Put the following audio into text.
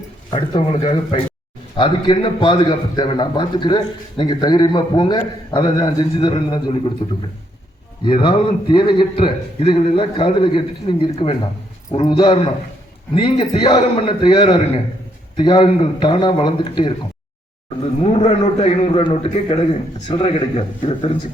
அடுத்தவங்களுக்காக அதுக்கு என்ன பாதுகாப்பு தேவை நான் பார்த்துக்கிறேன், நீங்க தைரியமா போங்க, அதை நான் செஞ்சு தரேன்னு தான் சொல்லி கொடுத்துட்டு இருக்கேன். ஏதாவது தேவையற்ற இதுகளெல்லாம் காதுல கேட்டுட்டு நீங்க இருக்க வேண்டாம். ஒரு உதாரணம், நீங்க தியாகம் பண்ண தயாரா இருங்க, தியாகங்கள் தானா வளர்ந்துக்கிட்டே இருக்கும். இந்த 100 ரூபா நோட்டு 500 ரூபா நோட்டுக்கே கிடைக்கும், சில்லறை கிடைக்காது. இதை தெரிஞ்சு.